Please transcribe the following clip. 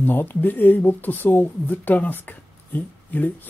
Not be able to solve the task или.